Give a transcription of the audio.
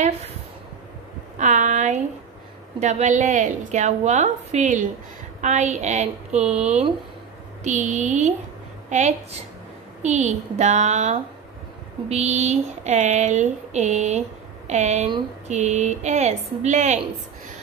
FILL क्या हुआ? Fill. IN in, THE the, BLANKS blanks.